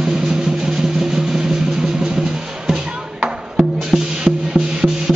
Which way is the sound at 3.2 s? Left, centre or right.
Right.